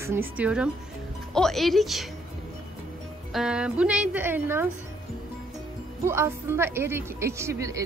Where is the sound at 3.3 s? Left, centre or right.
Centre.